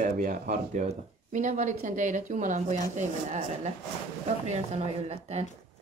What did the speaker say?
Leveviä hartioita. Minä valitsen teidät Jumalan pojan seimen äärelle, Gabriel sanoi yllättäen.